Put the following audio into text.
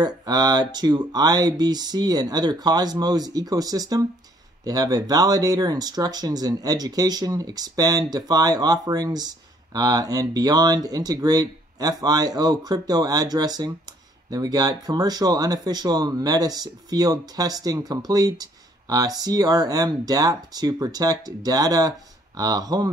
To IBC and other Cosmos ecosystem. They have a validator, instructions and education, expand DeFi offerings and beyond, integrate FIO crypto addressing. Then we got commercial unofficial Metis field testing complete, CRM DApp to protect data, home.